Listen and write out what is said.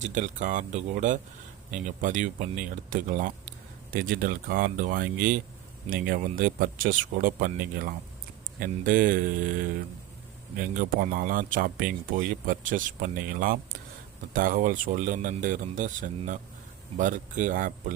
Digital card கூட நீங்கள் பதிவு பண்ணி எடுத்துக்கலாம். டிஜிட்டல் கார்டு வாங்கி நீங்கள் வந்து பர்ச்சேஸ் கூட பண்ணிக்கலாம். எங்கே போனாலும் ஷாப்பிங் போய் பர்ச்சேஸ் பண்ணிக்கலாம். இந்த தகவல் சொல்லணுன்னு இருந்து சின்ன பர்க்கு ஆப்பில்.